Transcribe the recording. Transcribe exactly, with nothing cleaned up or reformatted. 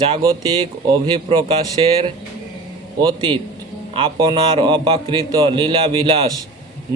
জাগতিক অভিপ্রকাশের অতীত আপনার অপ্রাকৃত লীলাবিলাস।